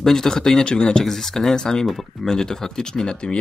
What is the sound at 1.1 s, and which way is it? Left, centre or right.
Speech, centre.